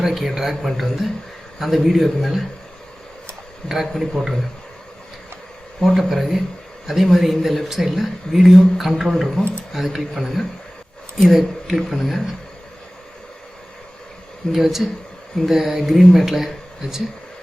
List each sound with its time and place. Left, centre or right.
0.0 s speech: centre
3.9 s speech: centre
5.8 s speech: centre
14.5 s speech: centre